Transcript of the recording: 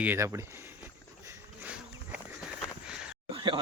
ગઈ છે આપણી.